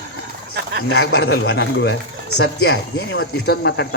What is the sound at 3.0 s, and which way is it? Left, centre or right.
Speech, left.